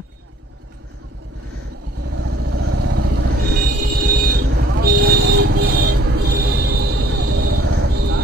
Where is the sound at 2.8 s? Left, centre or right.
Right.